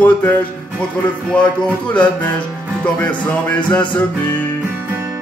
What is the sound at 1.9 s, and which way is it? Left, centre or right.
Music, centre.